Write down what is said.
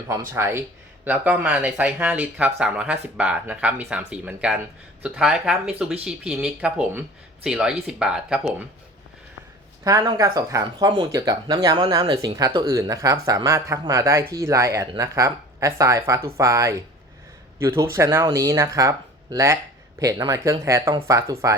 พร้อมใช้ แล้วก็มาในไซส์ 5 ลิตรครับ 350 บาทนะครับ มี 3 สีเหมือนกัน สุดท้ายครับ Mitsubishi Premix ครับผม 420 บาทครับผม ถ้าต้องการสอบถามข้อมูลเกี่ยวกับน้ำยาหม้อน้ำหรือสินค้าตัวอื่นนะครับ สามารถทักมาได้ที่ Line แอดนะครับ @fast to fire YouTube Channel นี้นะครับ และเพจน้ำมันเครื่องแท้ต้อง Fast to Fire.